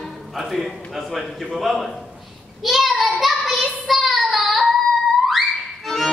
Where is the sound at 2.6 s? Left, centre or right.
Centre.